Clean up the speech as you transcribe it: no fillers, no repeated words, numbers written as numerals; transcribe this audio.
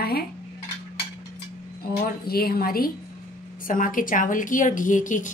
है। और ये हमारी समा के चावल की और घी की।